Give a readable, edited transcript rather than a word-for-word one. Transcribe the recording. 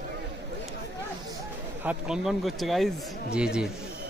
হাত কনকন করছে গাইজ। জি জি।